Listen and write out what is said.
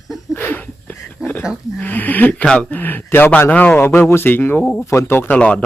ฝนตกหนาว ครับแถวบ้านเฮาอำเภอภูสิงห์โอ้ฝนตกตลอด